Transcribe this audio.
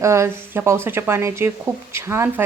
ह्या पावसाच्या पाण्याचे खूप छान फायदे.